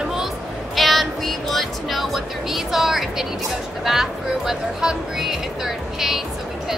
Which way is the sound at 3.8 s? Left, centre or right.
Centre.